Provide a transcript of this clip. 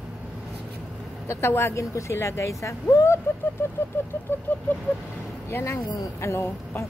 Tatawagin ko sila, guys, ha. Woot, woot, woot, woot, woot, woot, woot, woot, woot. Yan ang ano, pang.